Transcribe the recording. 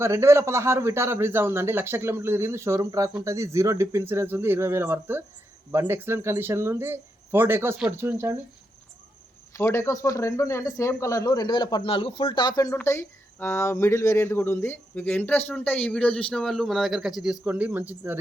2016 Vitara Brezza ఉందండి. 1,00,000 కిలోమీటర్లు తిరిగింది. షోరూమ్ ట్రాక్ ఉంటుంది. Zero dip insurance ఉంది. 20,000 వర్త్. బండి ఎక్సలెంట్ కండిషన్లో ఉంది. ఫోర్డ్ ఎకోస్పోర్ట్ చూపించండి. ఫోర్డ్ ఎకోస్పోర్ట్ రెండు ఉన్నాయండి సేమ్ కలర్లో. 2014, full top end ఉంటాయి. మిడిల్ వేరియంట్ కూడా ఉంది. మీకు ఇంట్రెస్ట్ ఉంటే ఈ వీడియో చూసిన వాళ్ళు మన దగ్గరకు వచ్చి తీసుకోండి. మంచి.